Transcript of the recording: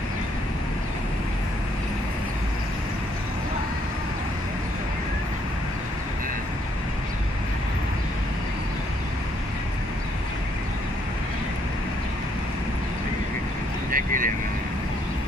真正幾靚啊！